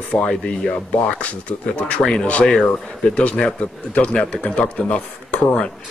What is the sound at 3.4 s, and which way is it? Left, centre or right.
Speech, left.